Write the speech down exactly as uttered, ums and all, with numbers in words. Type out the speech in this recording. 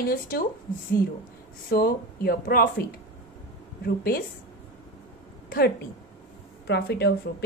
Minus two zero. So your profit rupees thirty. Profit of rupees.